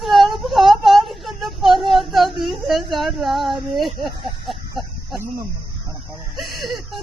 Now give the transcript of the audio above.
కాపాడుకున్న పరువు అంతా తీసేశాడు రా.